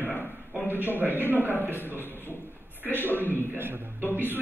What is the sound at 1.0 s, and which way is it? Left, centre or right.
A man's voice, right.